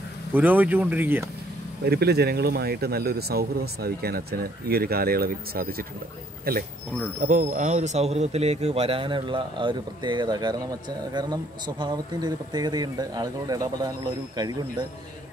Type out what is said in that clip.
പുരോഗമിച്ചുകൊണ്ടിരിക്കുകയാണ്. പരിപ്പിലെ ജനങ്ങളുമായിട്ട് നല്ലൊരു സൗഹൃദം സ്ഥാപിക്കാൻ അച്ഛന് ഈ ഒരു കാലയളവിൽ സാധിച്ചിട്ടുണ്ട് അല്ലേ? അപ്പോൾ ആ ഒരു സൗഹൃദത്തിലേക്ക് വരാനുള്ള ആ ഒരു പ്രത്യേകത, കാരണം സ്വഭാവത്തിന്റെ ഒരു പ്രത്യേകതയുണ്ട്, ആളുകളോട് ഇടപെടാനുള്ള ഒരു കഴിവുണ്ട്.